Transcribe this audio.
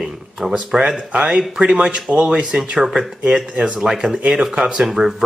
Of a spread. I pretty much always interpret it as like an Eight of Cups in reverse.